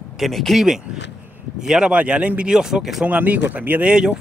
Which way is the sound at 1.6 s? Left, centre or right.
Centre.